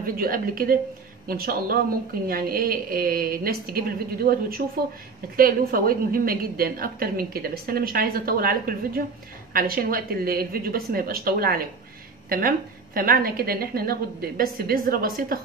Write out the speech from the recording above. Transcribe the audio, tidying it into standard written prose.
فيديو قبل كده، وان شاء الله ممكن يعني إيه الناس تجيب الفيديو دوت وتشوفه، هتلاقي له فوائد مهمة جدا أكتر من كده. بس أنا مش عايزه أطول عليكم الفيديو علشان وقت الفيديو بس ما يبقاش طويل عليكم، تمام. فمعنى كده ان إحنا ناخد بس بذرة بسيطة.